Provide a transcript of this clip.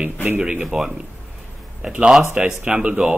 lingering upon me. At last I scrambled off.